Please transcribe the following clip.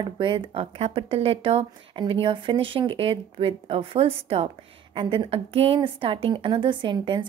With a capital letter and when you are finishing it with a full stop and then again starting another sentence.